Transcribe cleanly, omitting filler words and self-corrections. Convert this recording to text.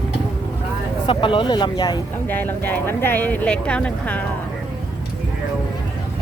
สับปะรดหรือลำไย ลำไยลำไยลำไยเล็กเจ้าหนึ่งค่ะ